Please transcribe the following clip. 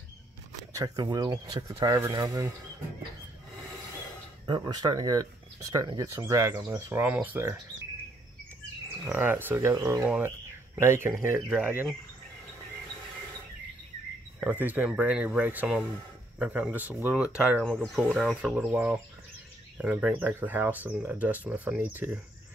Check the wheel, check the tire every now and then. Oh, we're starting to get some drag on this. We're almost there. All right, so we got it where we want it. Now you can hear it dragging. And with these being brand new brakes, I've got them just a little bit tighter. I'm gonna go pull it down for a little while and then bring it back to the house and adjust them if I need to.